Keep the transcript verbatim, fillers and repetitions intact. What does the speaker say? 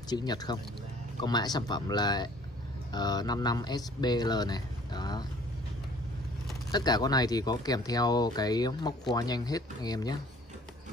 Chữ Nhật không. Có mã sản phẩm là uh, năm năm ét bê lờ này. Đó. Tất cả con này thì có kèm theo cái móc khóa nhanh hết anh em nhé.